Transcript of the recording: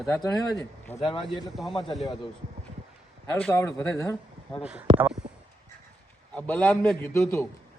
વધારે તો નહીં વાજે? વધારે વાજે એટલે તો સમાચાર લેવા જઉં છું. હારું તો આપણે બધા જ. આ બલાન મેં કીધું તું.